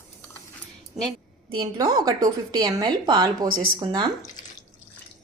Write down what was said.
నేను దీంట్లో ఒక 250 ml పాలు పోసేసుకుందాం.